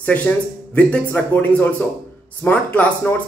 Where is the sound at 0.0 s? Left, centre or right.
Centre.